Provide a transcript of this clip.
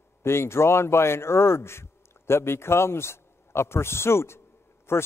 Being drawn by an urge that becomes a pursuit for